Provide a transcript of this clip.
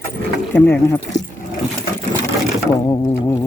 แต้มแรกนะครับ โอ้